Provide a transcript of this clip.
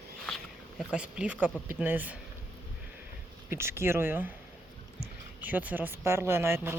Якась плівка попід низ, під шкірою. Що це розперло, я навіть не